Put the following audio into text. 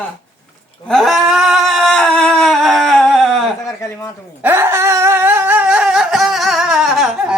কোন জায়গার কালী মা তুমি?